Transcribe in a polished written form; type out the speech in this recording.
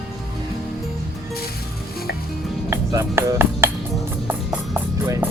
3 เกลอช่วย